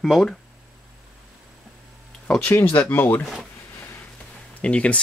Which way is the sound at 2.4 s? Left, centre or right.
Left.